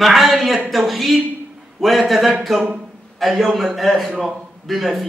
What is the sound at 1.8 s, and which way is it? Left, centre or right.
A man's voice, centre.